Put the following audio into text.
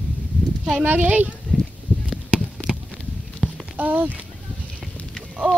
Hey, Maggie. Oh.